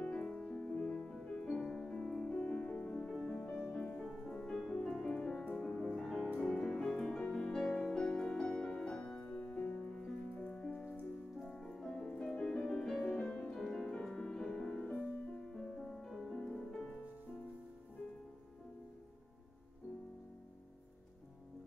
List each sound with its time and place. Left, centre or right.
0.0 s music: left
0.3 s music: centre
4.0 s music: centre
13.2 s music: left
13.5 s music: centre
16.1 s music: centre